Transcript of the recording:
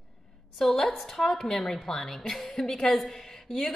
So let's talk memory planning because you